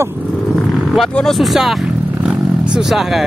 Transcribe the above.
Buat kono susah. Susah kae.